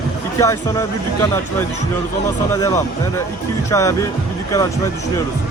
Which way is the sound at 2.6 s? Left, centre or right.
Centre.